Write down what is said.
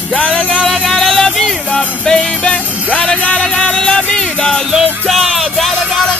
Gotta, gotta, gotta la vida, baby. Gotta, gotta, gotta la vida loca. Gotta, gotta.